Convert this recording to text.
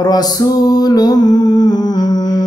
রাসূলুম।